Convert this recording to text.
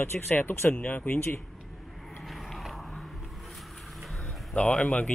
Chiếc xe Tucson nha quý anh chị. Đó, em mời quý.